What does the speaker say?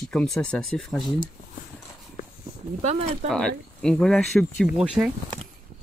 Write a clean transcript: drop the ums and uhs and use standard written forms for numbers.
Comme ça, c'est assez fragile. Il est pas mal, pas mal. On relâche ce petit brochet.